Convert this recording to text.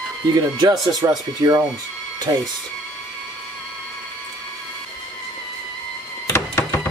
You can adjust this recipe to your own taste.